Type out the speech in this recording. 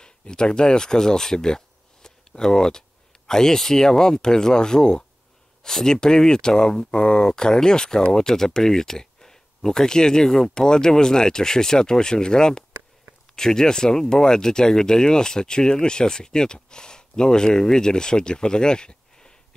И тогда я сказал себе, вот, а если я вам предложу с непривитого королевского, вот это привитый, ну какие из них плоды вы знаете, 60-80 грамм, чудесно, бывает дотягивают до 90, чудесно, ну сейчас их нету, но вы же видели сотни фотографий.